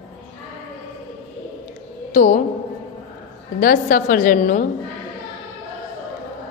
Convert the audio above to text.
તો 10 સફરજનનું.